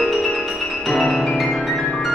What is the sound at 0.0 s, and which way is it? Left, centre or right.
Music, centre.